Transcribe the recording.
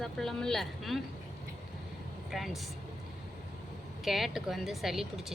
சாப்பிட்லாம்ல. Friends, கேட்டுக்கு வந்து சளி பிடிச்சி.